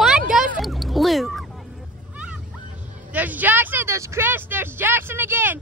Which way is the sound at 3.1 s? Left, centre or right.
Centre.